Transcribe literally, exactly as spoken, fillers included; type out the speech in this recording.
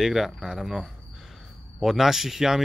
Igra, naravno, od naših, ja.